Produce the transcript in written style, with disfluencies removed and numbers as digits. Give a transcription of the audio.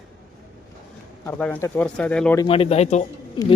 ಅರ್ಧ ಗಂಟೆ ತೋರಿಸ್ತಾ ಇದೆ. ಲೋಡಿಂಗ್ ಮಾಡಿದ್ದಾಯಿತು.